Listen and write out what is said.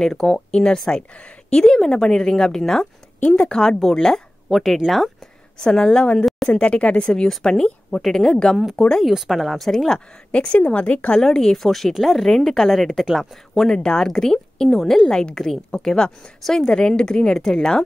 பண்ணியிருக்கோம் inner side. இதையும் என்ன பண்ணிடுறீங்க அப்படின்னா இந்த கார்ட்போர்டில் ஒட்டிடலாம். ஸோ நல்லா வந்து synthetic adhesive use பண்ணி ஒட்டிடுங்க. கம் கூட யூஸ் பண்ணலாம், சரிங்களா? நெக்ஸ்ட் இந்த மாதிரி கலர்டு A4 ஷீட்டில் ரெண்டு கலர் எடுத்துக்கலாம். ஒன்று டார்க் க்ரீன், இன்னொன்று லைட் க்ரீன், ஓகேவா? ஸோ இந்த ரெண்டு க்ரீன் எடுத்துடலாம்.